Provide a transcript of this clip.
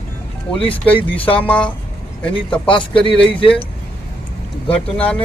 Police કઈ દિશામાં એની તપાસ કરી રહી છે, ઘટનાને.